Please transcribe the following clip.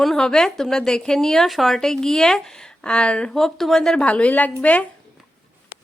হবে, তোমরা দেখে নিও শর্টে গিয়ে। আর হোপ তোমাদের ভালোই লাগবে।